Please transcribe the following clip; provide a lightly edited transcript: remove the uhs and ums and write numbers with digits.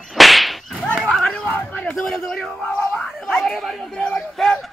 আরে বাবা রে বাবা, মারিয়াছে, মারিয়াছে, বাবা, বাবা, আরে বাবা রে, মারিয়াছে, মারিয়াছে।